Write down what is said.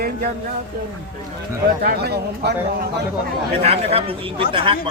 เชิญครับเชิญ เปิดทางให้ ไปถามนะครับลุงอิงเป็นตาฮัก